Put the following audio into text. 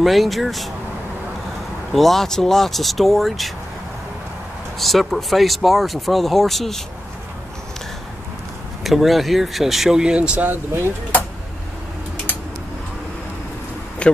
Mangers, lots and lots of storage, separate face bars in front of the horses. Come around here, to show you inside the manger. Come